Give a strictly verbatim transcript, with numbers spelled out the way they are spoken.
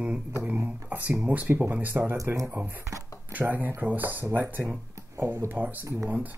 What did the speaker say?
The way I've seen most people when they start out doing it, of dragging across, selecting all the parts that you want.